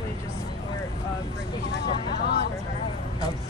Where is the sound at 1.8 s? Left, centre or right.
Left.